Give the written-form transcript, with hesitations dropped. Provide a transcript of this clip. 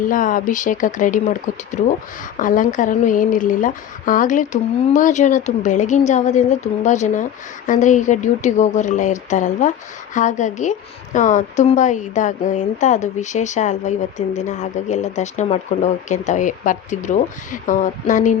ಎಲ್ಲ ಅಭಿಷೇಕಕ್ಕೆ ರೆಡಿ ಮಾಡ್ಕೋತಿದ್ರು. ಅಲಂಕಾರನೂ ಏನಿರಲಿಲ್ಲ. ಆಗಲೇ ತುಂಬ ಜನ, ಬೆಳಗಿನ ಜಾವದಿಂದ ತುಂಬ ಜನ, ಅಂದರೆ ಈಗ ಡ್ಯೂಟಿಗೆ ಹೋಗೋರೆಲ್ಲ ಇರ್ತಾರಲ್ವ, ಹಾಗಾಗಿ ತುಂಬ ಇದಾಗ ಎಂಥ ಅದು ವಿಶೇಷ ಅಲ್ವ ಇವತ್ತಿನ ದಿನ. ಹಾಗಾಗಿ ಎಲ್ಲ ದರ್ಶನ ಮಾಡ್ಕೊಂಡು ಹೋಗೋಕ್ಕೆ ಅಂತ ಬರ್ತಿದ್ರು. ನಾನು.